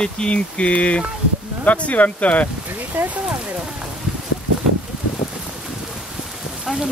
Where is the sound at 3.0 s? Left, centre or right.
Right.